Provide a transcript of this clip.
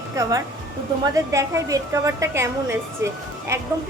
Cover. তো তোমাদের দেখাই বেড কাভারটা কেমন এসছে। একদম।